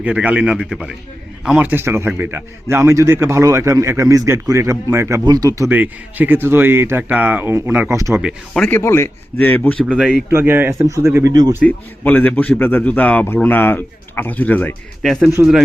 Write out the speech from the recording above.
একটা গালি না দিতে পারে। আমার চেষ্টাটা থাকবে এটা, যে আমি যদি একটা ভালো একটা একটা মিসগাইড করি, একটা একটা ভুল তথ্য দেই, সেক্ষেত্রে তো এটা একটা ওনার কষ্ট হবে। অনেকে বলে যে বসি প্লাজা, একটু আগে SM সুজেরকে ভিডিও করছি, বলে যে বসি প্লাজার জুতা ভালো না, আঠা ছুটে যায়। তো SM সুজের।